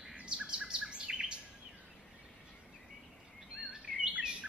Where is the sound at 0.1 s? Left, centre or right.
Right.